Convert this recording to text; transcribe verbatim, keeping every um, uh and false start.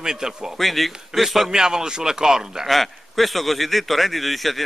Al fuoco. Quindi questo, risparmiavano sulla corda. Eh, questo cosiddetto reddito di cittadinanza.